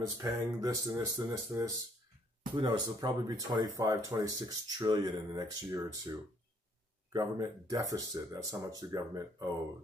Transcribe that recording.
Paying this and this and this and this. Who knows? It'll probably be 25, 26 trillion in the next year or two. Government deficit, that's how much the government owes.